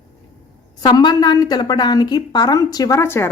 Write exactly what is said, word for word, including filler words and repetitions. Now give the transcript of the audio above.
సంబంధాన్ని తెలపడానికి పరం చివర చేర్చాలి.